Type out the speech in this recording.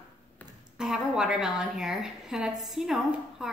I have a watermelon here, and it's, you know, hard.